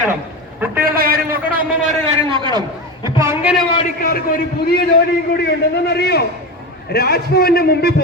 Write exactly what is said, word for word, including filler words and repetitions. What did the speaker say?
കുട്ടികളുടെ കാര്യം നോക്കണം, അമ്മമാരുടെ കാര്യം നോക്കണം. ഇപ്പൊ അംഗനവാടിക്കാർക്ക് ഒരു പുതിയ ജോലിയും കൂടി ഉണ്ടെന്നറിയോ? രാജ്ഭവന്റെ മുമ്പിൽ.